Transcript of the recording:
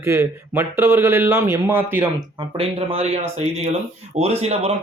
மற்றவர்கள் எல்லாம் எம்மாத்திரம் அப்படின்ற மாதிரியான செய்திகளும் ஒரு சில புறம்.